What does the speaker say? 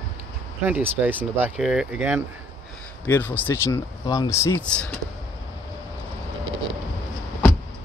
Plenty of space in the back here again. Beautiful stitching along the seats.